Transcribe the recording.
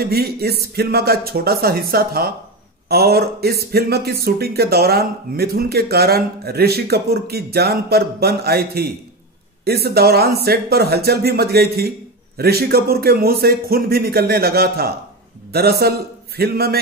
भी इस फिल्म का छोटा सा हिस्सा था और इस फिल्म की शूटिंग के दौरान मिथुन के कारण ऋषि कपूर की जान पर बन आई थी। इस दौरान सेट पर हलचल भी मच गई थी। ऋषि कपूर के मुंह से खून भी निकलने लगा था। दरअसल फिल्म में।